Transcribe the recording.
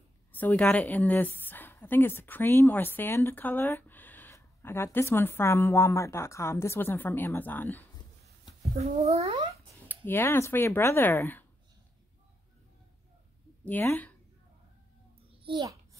So we got it in this, I think it's cream or sand color. I got this one from Walmart.com. This wasn't from Amazon. What? Yeah, it's for your brother. Yeah? Yeah.